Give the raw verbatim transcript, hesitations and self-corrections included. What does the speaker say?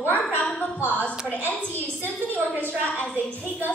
Warm round of applause for the N T U Symphony Orchestra as they take us.